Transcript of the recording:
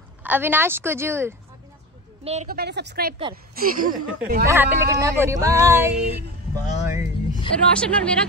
अविनाश कुजूर। मेरे को पहले सब्सक्राइब कर। यहाँ पे किडनैप हो रही हूँ। Bye bye. रोशन और मेरा।